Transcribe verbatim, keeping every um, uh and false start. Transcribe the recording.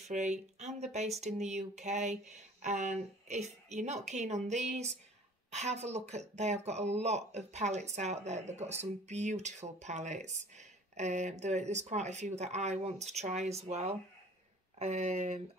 Free, and they're based in the U K. And if you're not keen on these, have a look at, they have got a lot of palettes out there. They've got some beautiful palettes. Um, there, there's quite a few that I want to try as well. Um,